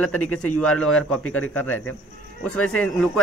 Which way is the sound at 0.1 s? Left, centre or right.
Left.